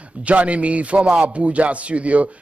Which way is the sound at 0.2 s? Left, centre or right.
Right.